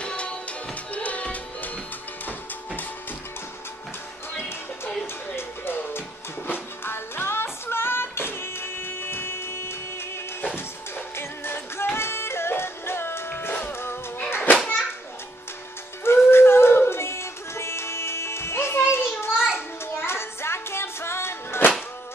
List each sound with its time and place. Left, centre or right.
0.0 s music: centre
5.3 s music: left
13.5 s music: left
14.3 s children playing: left
16.3 s music: left